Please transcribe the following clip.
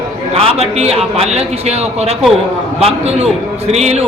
కాబట్టి ఆ పల్లకి సేవ కొరకు భక్తులు, స్త్రీలు.